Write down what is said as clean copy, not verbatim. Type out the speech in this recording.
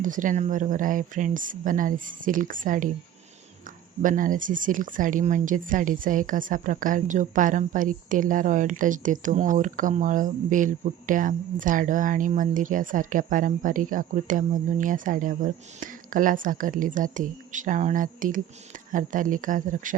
दुसऱ्या नंबरवर आहे friends, Banarasi silk sari. Banarasi silk sari म्हणजेच साडीचा एक असा प्रकार जो पारंपरिकतेला रॉयल टच देतो. मोर, कमळ, बेलबुट्ट्या, झाडं आणि मंदिर यासारख्या पारंपरिक आकृत्यांमधून या साड्यावर कला साकारली जाते. श्रावणातील हरतालिका, रक्षा.